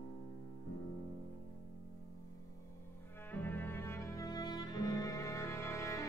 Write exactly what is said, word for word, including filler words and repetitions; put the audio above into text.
(no speech)